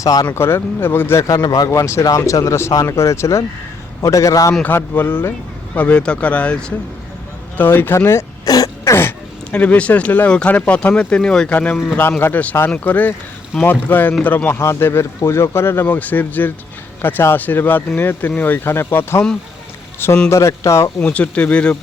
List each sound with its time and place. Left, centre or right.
0.0 s speech: left
0.3 s speech: left
1.2 s speech: left
1.7 s speech: left
4.6 s speech: left
7.5 s speech: left
8.4 s throat clearing: left
8.8 s speech: left; by 11.5 s centre
11.5 s speech: left
20.3 s speech: left
21.0 s speech: centre